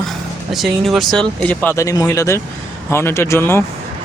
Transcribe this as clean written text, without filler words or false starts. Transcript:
আচ্ছা, ইউনিভার্সাল, এই যে পাদানি মহিলাদের হর্নেটের জন্য।